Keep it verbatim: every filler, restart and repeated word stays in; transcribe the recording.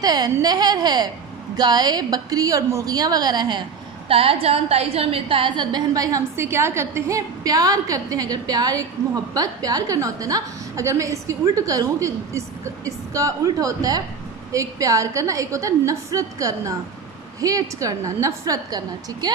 है, नहर है, गाय, बकरी और मुर्गियाँ वगैरह हैं। ताया जान, ताई जान, मेरे ताया जान बहन भाई हमसे क्या करते हैं? प्यार करते हैं। अगर प्यार एक मोहब्बत, प्यार करना होता है ना, अगर मैं इसकी उल्ट करूँ कि इस इसका उल्ट होता है एक प्यार करना, एक होता है नफ़रत करना, हेट करना, नफ़रत करना, ठीक है।